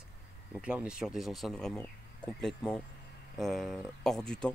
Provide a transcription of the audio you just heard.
Donc là, on est sur des enceintes vraiment complètement hors du temps.